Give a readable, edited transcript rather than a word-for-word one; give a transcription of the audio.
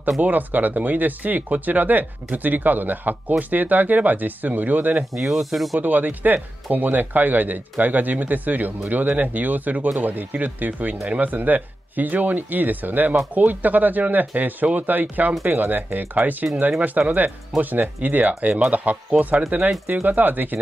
ったボーナスからでもいいですし、こちらで物理カードね、発行していただければ実質無料でね、利用することができて、今後ね、海外で外貨事務手数料無料でね、利用することができるっていう風になりますんで、非常にいいですよね。まあ、こういった形のね、招待キャンペーンがね、開始になりましたので、もしね、イデア、まだ発行されてないっていう方は、ぜひね、